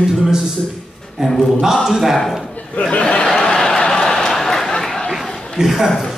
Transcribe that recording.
Into the Mississippi. And we'll not do that one. Yeah.